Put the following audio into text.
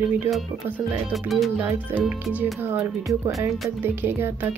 Video आपको पसंद आए तो प्लीज़ लाइक ज़रूर कीजिएगा और वीडियो को एंड तक देखिएगा ताकि।